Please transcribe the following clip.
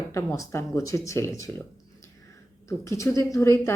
একটা মস্তান গোছের ছেলে ছিল। তো কিছুদিন ধরেই তার